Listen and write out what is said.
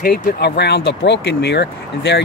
Tape it around the broken mirror, and there